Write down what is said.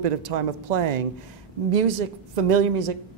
Bit of time of playing, music, familiar music.